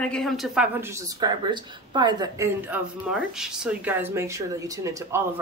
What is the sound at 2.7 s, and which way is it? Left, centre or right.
Speech, centre.